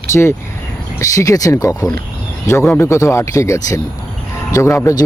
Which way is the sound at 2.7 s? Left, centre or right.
Left.